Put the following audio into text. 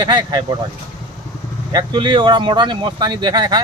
দেখায় খায় বটানি। অ্যাকচুয়ালি ওরা মডার্নি মস্তানি দেখায় খায়।